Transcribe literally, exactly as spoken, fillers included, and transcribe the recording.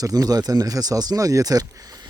Zaten nefes alsınlar yeter.